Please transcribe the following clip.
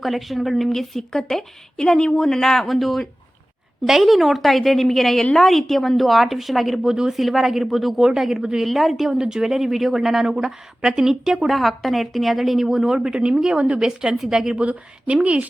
ಕಲೆಕ್ಷನ್ಗಳು ನಿಮಗೆ ಸಿಕ್ಕತ್ತೆ. ಇಲ್ಲ ನೀವು ನನ್ನ ಒಂದು ಡೈಲಿ ನೋಡ್ತಾ ಇದ್ದರೆ ನಿಮಗೆ ಎಲ್ಲ ರೀತಿಯ ಒಂದು ಆರ್ಟಿಫಿಷಿಯಲ್ ಆಗಿರ್ಬೋದು, ಸಿಲ್ವರ್ ಆಗಿರ್ಬೋದು, ಗೋಲ್ಡ್ ಆಗಿರ್ಬೋದು, ಎಲ್ಲ ರೀತಿಯ ಒಂದು ಜ್ಯುವೆಲರಿ ವಿಡಿಯೋಗಳನ್ನ ನಾನು ಕೂಡ ಪ್ರತಿನಿತ್ಯ ಕೂಡ ಹಾಕ್ತಾನೆ ಇರ್ತೀನಿ. ಅದರಲ್ಲಿ ನೀವು ನೋಡಿಬಿಟ್ಟು ನಿಮಗೆ ಒಂದು ಬೆಸ್ಟ್ ಅನಿಸಿದ್ದಾಗಿರ್ಬೋದು, ನಿಮಗೆ ಇಷ್ಟ.